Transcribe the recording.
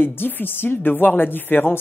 Difficile de voir la différence.